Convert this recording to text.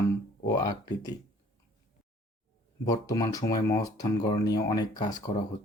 ও আকৃতি। বর্তমান সময়ে মহাস্থানগড় নিয়ে অনেক কাজ করা হচ্ছে।